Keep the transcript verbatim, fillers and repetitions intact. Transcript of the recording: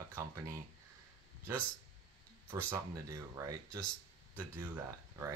A company, just for something to do, right? Just to do that, right?